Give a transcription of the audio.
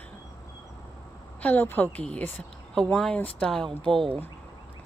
Hello Poke. It's Hawaiian style bowl.